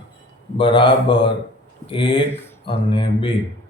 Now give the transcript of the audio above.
બરાબર 1 અને 2.